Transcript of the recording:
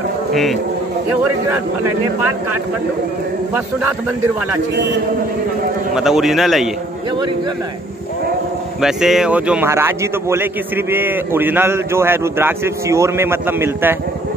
ये ओरिजिनल फल है, नेपाल काठमांडू पशुनाथ मंदिर वाला चीज। मतलब ओरिजिनल है ये? ये ओरिजिनल है। वैसे वो जो महाराज जी तो बोले कि सिर्फ ये ओरिजिनल जो है रुद्राक्ष सिर्फ सीहोर में मतलब मिलता है।